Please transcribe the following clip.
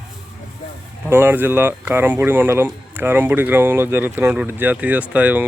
పల్నాడు జిల్లా కారంపూడి మండలం కారంపూడి గ్రామంలో జరుగుతున్నటువంటి జాతీయ స్థాయి.